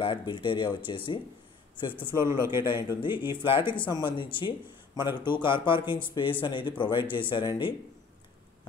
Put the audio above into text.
Flat built area వచ్చేసి fifth ఫ్లోర్లో locate అయి ఉంటుంది. ఈ ఫ్లాట్కి సంబంధించి మనకు 2 car parking space అనేది ప్రొవైడ్ చేశారండి.